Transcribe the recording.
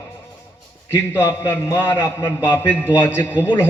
কিন্তু আপনার মা আর আপনার বাপের দোয়া যে কবুল।